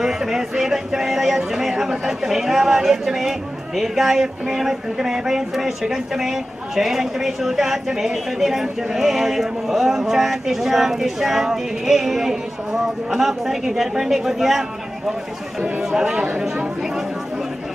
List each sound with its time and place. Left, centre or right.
0.0 s speech: centre
15.6 s speech: right